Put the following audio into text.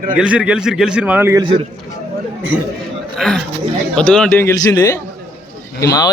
గెలిచిరు గెలిచిరు గెలిచిరు, మనల్ని గెలిచిరు. కొత్తగూడెం టీం గెలిచింది. ఈ మా.